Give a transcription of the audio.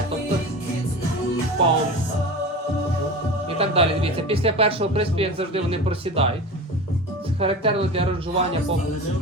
Тобто пом. І так далі. Дивіться, після першого приспіву, як завжди, вони просідають. Це характерно для аранжування поп.